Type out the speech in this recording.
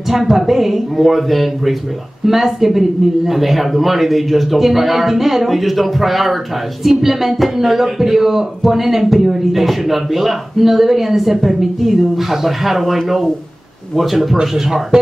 Tampa Bay more than Brit Milah. Más que Brit Milá. And they have the money, they just don't Tienen el dinero. They just don't prioritize it. Simplemente no lo ponen en prioridad. They should not be allowed. No deberían de ser permitidos. But how do I know what's in a person's heart?